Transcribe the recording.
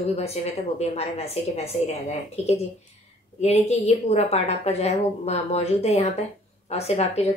भी बचे हुए थे वो भी हमारे वैसे के वैसे ही रह गए। ठीक है जी, यानी कि ये पूरा पार्ट आपका जो है वो मौजूद है यहाँ पे, और सिर्फ आपके जो।